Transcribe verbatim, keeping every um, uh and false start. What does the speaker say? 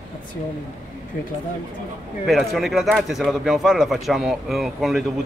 Azioni più eclatanti? Beh, l'azione eclatante, se la dobbiamo fare, la facciamo eh, con le dovute